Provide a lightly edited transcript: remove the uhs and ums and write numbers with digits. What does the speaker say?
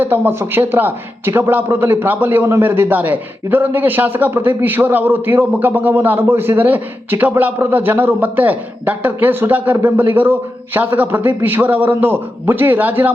ತಮ್ಮ ಸ್ವಕ್ಷೇತ್ರ ಚಿಕ್ಕಬಳ್ಳಾಪುರದಲ್ಲಿ ಪ್ರಾಬಲ್ಯವನ್ನು ಮೆರೆದಿದ್ದಾರೆ. ಇದರೊಂದಿಗೆ ಶಾಸಕ ಪ್ರದೀಪ್ ಈಶ್ವರ್ ಅವರು ತೀವ್ರ ಮುಖಭಂಗವನ್ನು ಅನುಭವಿಸಿದರೆ, ಚಿಕ್ಕಬಳ್ಳಾಪುರದ ಜನರು ಮತ್ತೆ ಡಾಕ್ಟರ್ ಕೆ ಸುಧಾಕರ್ ಬೆಂಬಲಿಗರು ಶಾಸಕ ಪ್ರದೀಪ್ ಈಶ್ವರ್ ಅವರನ್ನು ಬುಜ್ಜಿ ರಾಜೀನಾಮೆ.